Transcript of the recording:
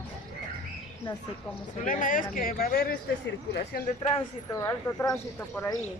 No sé cómo El problema es que va a haber circulación de tránsito, alto tránsito por ahí.